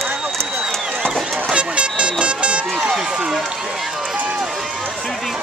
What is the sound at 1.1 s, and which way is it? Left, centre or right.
Run, centre.